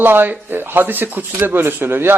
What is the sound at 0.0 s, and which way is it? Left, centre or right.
Speech, right.